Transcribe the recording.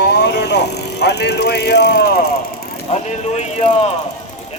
மாறணும். அல்லேலூயா, அல்லேலூயா.